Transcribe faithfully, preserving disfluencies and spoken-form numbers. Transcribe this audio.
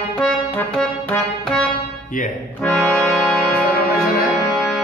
ये है, इसका नोटेशन है।